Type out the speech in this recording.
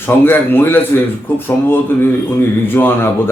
সঙ্গে এক মহিলা ছিলেন, খুব সম্ভবত উনি রিজওয়ানা বোধ।